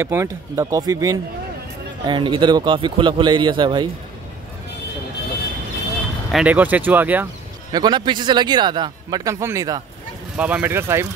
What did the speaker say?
Point the coffee bean and इधर को काफ़ी खुला खुला एरिया सा है भाई। एंड एक और स्टेचू आ गया, मेरे को ना पीछे से लग ही रहा था बट कंफर्म नहीं था, बाबा अम्बेडकर साहिब।